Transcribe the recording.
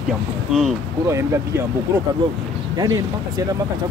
Adhiambo. Koro en gadhiambo, koro ok adwa. Yaani en mbaka sianda maka.